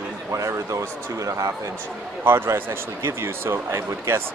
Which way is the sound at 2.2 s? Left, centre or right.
Right.